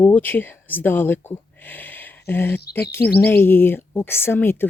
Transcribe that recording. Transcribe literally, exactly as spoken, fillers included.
Очі здалеку. Е, такі в неї оксамитові.